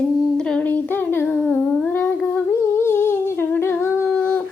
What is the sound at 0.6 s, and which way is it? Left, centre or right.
Child singing, left.